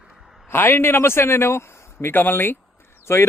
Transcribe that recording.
Hi అండి, నమస్తే, నేను మీ కమల్ని. సో ఈ